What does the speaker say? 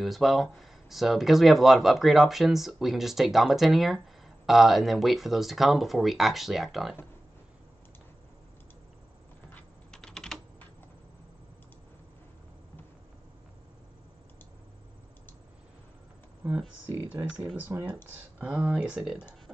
As well. So because we have a lot of upgrade options, we can just take Danmaten here and then wait for those to come before we actually act on it. Let's see, did I save this one yet? Yes, I did.